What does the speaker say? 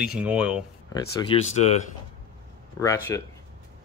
Leaking oil. All right, so here's the ratchet.